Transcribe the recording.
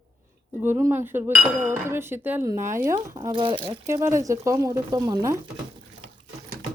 গরুর মাংসের ভিতরে অত বেশি তেল নাইও, আবার একেবারে যে কম ওরকমও না।